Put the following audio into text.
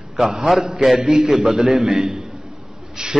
का हर कैदी के बदले में 6।